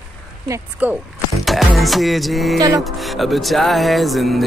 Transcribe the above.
Let's go. ऐसी जीत अब चाहे जिंदगी।